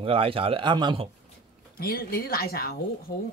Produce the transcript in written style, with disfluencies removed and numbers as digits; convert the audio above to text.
嘅奶茶咧，啱啱好。你啲奶茶好好。